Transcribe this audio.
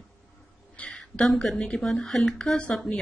दम करने के बाद हल्का सा अपनी।